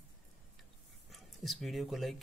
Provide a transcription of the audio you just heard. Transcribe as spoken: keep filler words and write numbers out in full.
इस वीडियो को लाइक।